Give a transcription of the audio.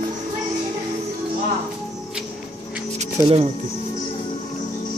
צלם אותי.